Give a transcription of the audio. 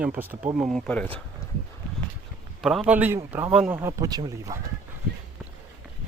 Поступовим уперед. Права нога, потім ліва.